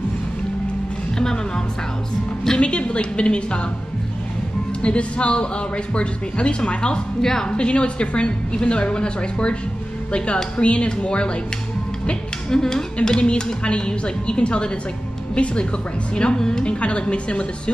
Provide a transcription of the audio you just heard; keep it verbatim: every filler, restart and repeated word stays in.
I'm at my mom's house. They make it like Vietnamese style. Like this is how uh, rice porridge is made, at least in my house. Yeah. Because you know it's different, even though everyone has rice porridge. Like uh, Korean is more like thick. Mm-hmm. And Vietnamese we kind of use like, you can tell that it's like basically cooked rice, you know? Mm-hmm. And kind of like mixed in with the soup.